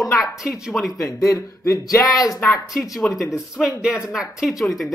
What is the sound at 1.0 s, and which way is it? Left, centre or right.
Speech, left.